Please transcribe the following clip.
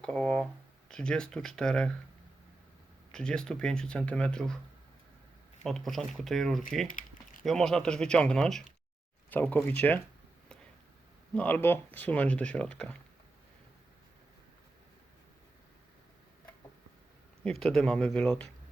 Około 34-35 cm od początku tej rurki. Ją można też wyciągnąć całkowicie, no albo wsunąć do środka. I wtedy mamy wylot.